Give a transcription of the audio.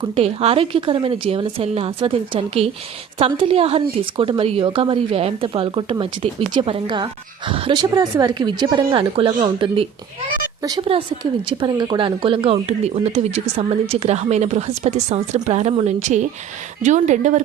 ఉంటే ఆరోగ్యకరమైన జీవనశైలిని ఆస్వాదించడానికి సమతుల్య ఆహారం తీసుకోవడం మరియు యోగా మరియు వ్యాయామంతో పాల్గొనడం మంచిది. విద్యపరంగా వృషభ రాశి వారికి విద్యపరంగా అనుకూలంగా ఉంటుంది. వృషభ రాశికి విద్యపరంగా కూడా అనుకూలంగా ఉంటుంది. ఉన్నత విద్యకు సంబంధించి గ్రహమైన బృహస్పతి సంవత్సరం ప్రారంభం నుంచి జూన్ 2 వరకు.